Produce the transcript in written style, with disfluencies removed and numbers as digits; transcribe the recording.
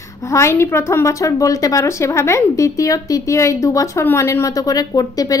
হয়নি প্রথম বছর বলতে পারো সেভাবে, দ্বিতীয় তৃতীয় এই 2 বছর মনের মতো করে করতে পেরে।